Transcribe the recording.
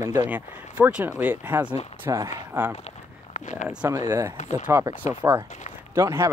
Been doing it. Fortunately, it hasn't, some of the topics so far don't have